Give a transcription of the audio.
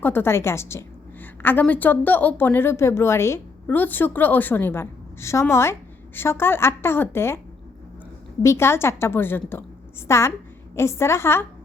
কত তারিখে আসছে? আগামী 14 ও 15 ফেব্রুয়ারি, রোজ শুক্র ও শনিবার। সময় সকাল 8টা হতে বিকাল 4টা পর্যন্ত। স্থান ইস্তেরাহা।